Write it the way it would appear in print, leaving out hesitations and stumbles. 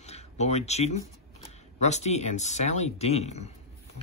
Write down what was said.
Lloyd Cheatham, Rusty and Sally Dean.